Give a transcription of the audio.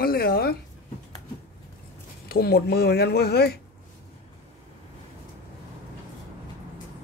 นั่นเลยเหรอ ทุ่มหมดมือเหมือนกันเว้ยเฮ้ย